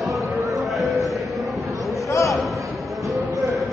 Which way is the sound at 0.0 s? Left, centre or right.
Centre.